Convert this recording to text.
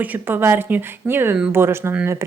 Поверхню, ні борошном не.